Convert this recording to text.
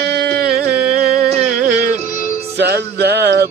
Sen de.